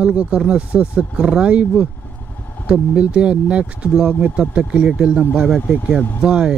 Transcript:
को करना सब्सक्राइब। तो मिलते हैं नेक्स्ट ब्लॉग में, तब तक के लिए till then bye bye, take care, bye.